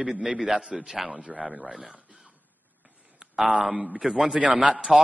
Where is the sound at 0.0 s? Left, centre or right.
Right.